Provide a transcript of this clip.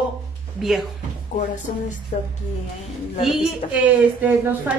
viejo. Corazón está aquí en la Y nos falta.